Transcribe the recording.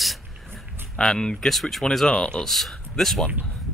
And guess which one is ours? This one.